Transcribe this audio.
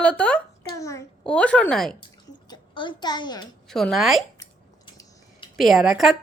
বলো তো? ও সোনাই, সোনাই পেয়ারা।